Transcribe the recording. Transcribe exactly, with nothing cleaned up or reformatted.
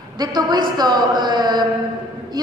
Detto questo, ehm, io